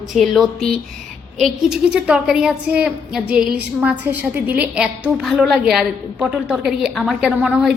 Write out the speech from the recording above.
লতি, এই কিছু কিছু তরকারি আছে যে ইলিশ মাছের সাথে দিলে এত ভালো লাগে। আর পটল তরকারি আমার কেন মনে হয়।